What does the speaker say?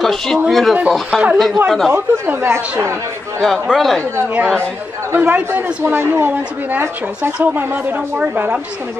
Because she's beautiful. I look like both of them, actually. Yeah, really? Both of them, yeah. Really? But right then is when I knew I wanted to be an actress. I told my mother, don't worry about it. I'm just going to be